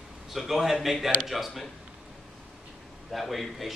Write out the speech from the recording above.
So go ahead and make that adjustment. That way your patient